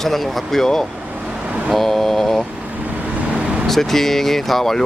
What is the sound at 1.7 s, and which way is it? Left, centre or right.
Mantra, centre.